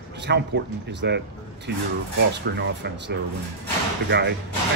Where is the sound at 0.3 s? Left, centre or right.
Right.